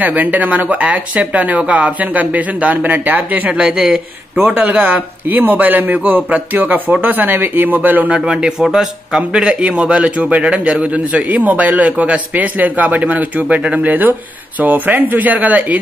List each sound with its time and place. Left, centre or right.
0.0 s speech: right
3.5 s speech: centre
8.3 s a man's voice: centre